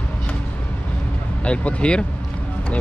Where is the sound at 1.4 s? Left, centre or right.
Left.